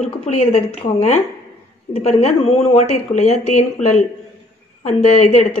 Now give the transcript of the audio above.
முறுக்கு புளியறதை எடுத்துக்கோங்க. இது பாருங்கள், அது 3 ஓட்டை இருக்கும் இல்லையா, தேன் குழல், அந்த இதை எடுத்து.